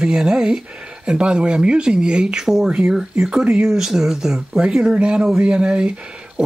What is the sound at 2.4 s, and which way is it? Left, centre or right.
Speech, centre.